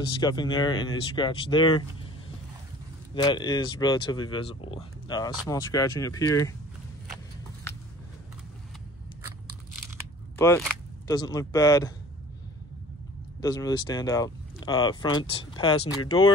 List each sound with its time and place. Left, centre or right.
0.2 s speech: centre
3.2 s speech: centre
10.3 s speech: centre
13.4 s speech: centre